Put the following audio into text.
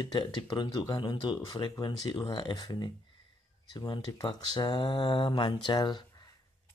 Tidak diperuntukkan untuk frekuensi UHF ini, cuman dipaksa mancar.